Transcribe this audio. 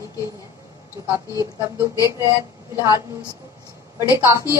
के ही हैं, जो काफ़ी मतलब लोग देख रहे हैं फिलहाल में उसको, बड़े काफ़ी।